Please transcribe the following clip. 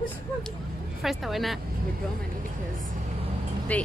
First, I wanna withdraw money because the